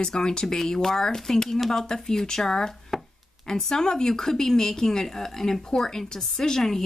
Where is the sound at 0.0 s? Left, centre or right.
Left.